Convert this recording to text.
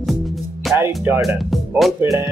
Harry Darden, Old.